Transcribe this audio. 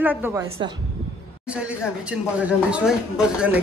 लाग्दो भएछ। अहिले चाहिँ हामी एकछिन बजार जाँदैछु है। बजार जाने।